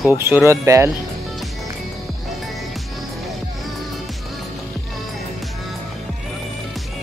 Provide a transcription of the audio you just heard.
खूबसूरत बैल।